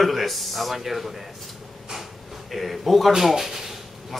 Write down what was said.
ルドです。アバンギャルドです。ボーカルの